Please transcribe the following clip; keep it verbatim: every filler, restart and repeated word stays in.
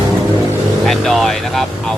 Android นะครับเอา